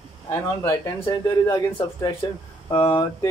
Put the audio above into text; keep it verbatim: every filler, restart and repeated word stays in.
And on right hand side there is again subtraction. Uh, take.